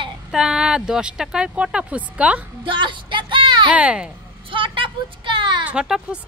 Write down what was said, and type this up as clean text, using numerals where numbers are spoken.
তা 10 টাকায় কটা ফুচকা? 10 টাকা? হ্যাঁ। 6টা ফুচকা। 6টা ফুচকা।